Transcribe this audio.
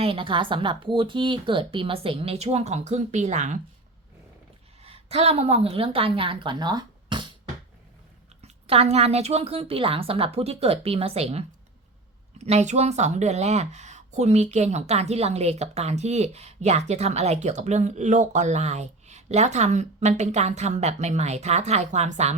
นะคะสำหรับผู้ที่เกิดปีมะเส็งในช่วงของครึ่งปีหลัง ถ้าเรามามองถึงเรื่องการงานก่อนเนาะ การงานในช่วงครึ่งปีหลังสำหรับผู้ที่เกิดปีมะเส็ง ในช่วง2 เดือนแรก คุณมีเกณฑ์ของการที่ลังเลกับการที่อยากจะทำอะไรเกี่ยวกับเรื่องโลกออนไลน์ แล้วทำมันเป็นการทำแบบใหม่ๆ ท้าทายความสา